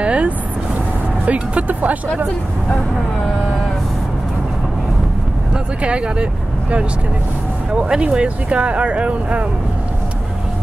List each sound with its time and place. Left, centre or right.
0.0 s vehicle: right
1.2 s speech: right
5.8 s speech: right
7.7 s speech: centre